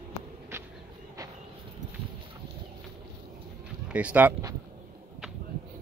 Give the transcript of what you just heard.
Okay, stop.